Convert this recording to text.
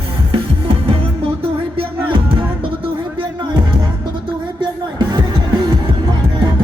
เปิดประตูให้เปียกหน่อยเปิดประตูให้เปียกหน่อยเปิดประตูให้เปียกหน่อยเปียกพี่มันว่าไง